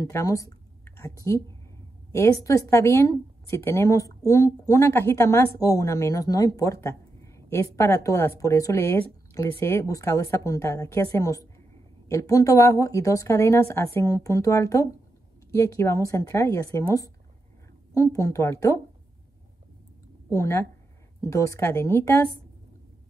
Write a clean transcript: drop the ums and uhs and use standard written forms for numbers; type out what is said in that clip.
Entramos aquí. Esto está bien si tenemos una cajita más o una menos, no importa. Es para todas, por eso les he buscado esta puntada. Aquí hacemos el punto bajo y dos cadenas hacen un punto alto. Y aquí vamos a entrar y hacemos un punto alto. Una, dos cadenitas.